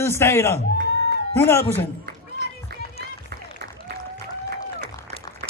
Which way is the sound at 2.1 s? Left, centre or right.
Right.